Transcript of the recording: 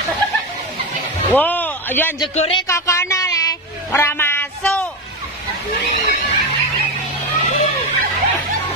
Wo, ya jegore kok kono le, ora masuk.